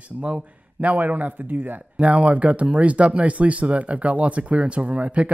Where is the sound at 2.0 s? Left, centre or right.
Right.